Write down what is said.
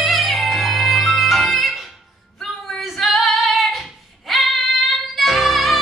The wizard and I.